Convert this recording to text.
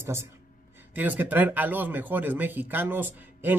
Que hacer. Tienes que traer a los mejores mexicanos en